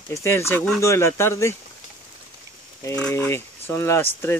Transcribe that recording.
Este es el segundo de la tarde. Son las 3.